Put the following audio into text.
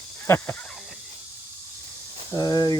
아이고.